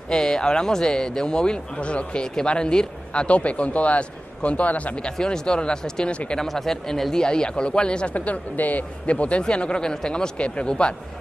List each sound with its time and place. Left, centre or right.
0.1 s a man's voice: centre; by 5.1 s left
5.1 s speech: centre
6.4 s speech: centre
8.1 s a man's voice: left